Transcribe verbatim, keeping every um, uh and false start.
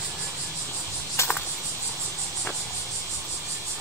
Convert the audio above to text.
(no speech)